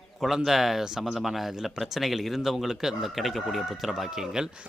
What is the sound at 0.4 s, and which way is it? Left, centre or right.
Speech, centre.